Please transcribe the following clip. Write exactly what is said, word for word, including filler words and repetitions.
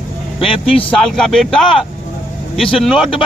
पैंतीस साल का बेटा इस नोट।